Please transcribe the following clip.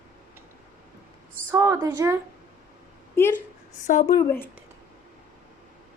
Sadece bir sabır bekledim.